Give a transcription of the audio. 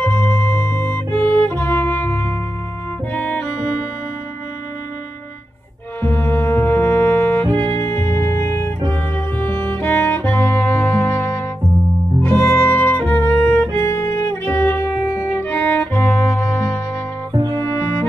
(no speech)